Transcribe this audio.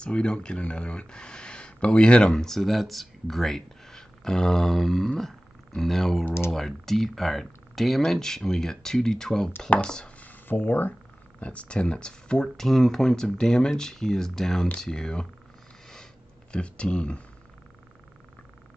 So we don't get another one. But we hit him, so that's great. Now we'll roll our damage, and we get 2d12 plus 4. That's 10. That's 14 points of damage. He is down to 15.